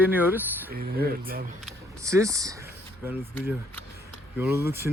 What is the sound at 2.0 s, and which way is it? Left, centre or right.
Speech, centre.